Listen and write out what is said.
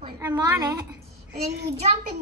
I'm on it. And then you jump and